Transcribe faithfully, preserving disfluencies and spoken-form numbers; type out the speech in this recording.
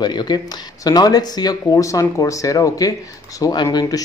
Worry. Okay, so now let's see a course on Coursera. Okay, so I'm going to